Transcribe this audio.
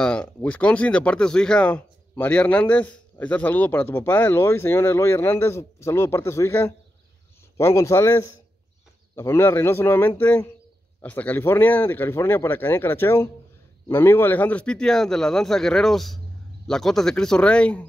Wisconsin, de parte de su hija María Hernández. Ahí está el saludo para tu papá, Eloy, señor Eloy Hernández, un saludo de parte de su hija. Juan González, la familia Reynoso nuevamente, hasta California, de California para Caña Caracheo. Mi amigo Alejandro Espitia, de la danza Guerreros Lakotas de Cristo Rey.